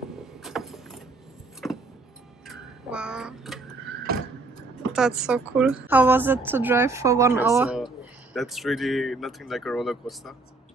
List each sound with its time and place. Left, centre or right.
0.2 s vehicle: centre
2.4 s a sound: centre
4.1 s vehicle: right
4.9 s a woman's voice: centre